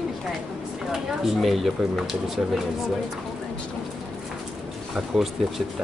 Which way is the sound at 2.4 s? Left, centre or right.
Right.